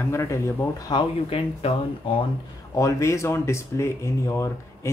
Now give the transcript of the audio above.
I'm gonna tell you about how you can turn on always on display in your